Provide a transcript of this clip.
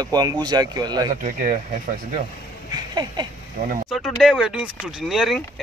Kuangusha haki wallahi. Sasa tuweke hi-fi, si ndio? Tuone. So today we are doing scrutineering.